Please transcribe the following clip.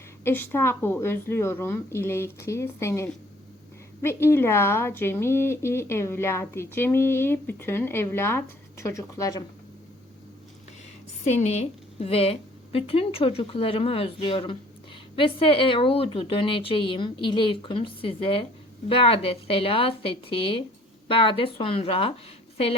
Eştaku özlüyorum, ileyki senin. Ve ila cemii evladi. Cemii bütün, evlat çocuklarım. Seni ve bütün çocuklarımı özlüyorum. Ve se'eudu döneceğim, ileyküm size, ba'de selaseti ba'de sonra.